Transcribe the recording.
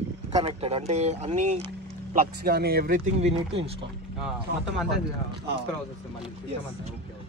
Connected అంటే అన్ని plugs కానీ everything we need to install. మొత్తం అంతా తీసుకోవాల్సి వస్తుంది మళ్ళీ సిస్టమ్ అంతా. ఓకే.